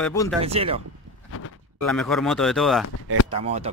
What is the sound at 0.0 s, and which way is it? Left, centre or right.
Speech, centre.